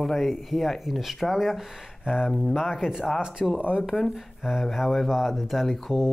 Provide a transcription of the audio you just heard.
Holiday here in Australia. Markets are still open. However, the daily call